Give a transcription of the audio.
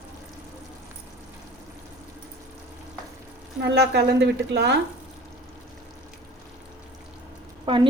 நல்லா கலந்து விட்டுக்கலாம்.